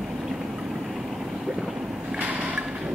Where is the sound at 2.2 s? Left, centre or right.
Right.